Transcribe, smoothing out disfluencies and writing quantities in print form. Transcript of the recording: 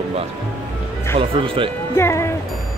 Åbenbart. Holder fødselsdag. Yeah!